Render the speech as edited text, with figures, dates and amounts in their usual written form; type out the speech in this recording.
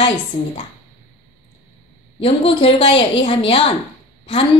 있습니다. 연구 결과에 의하면 밤